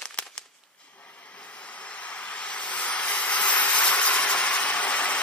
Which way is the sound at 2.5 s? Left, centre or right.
Left.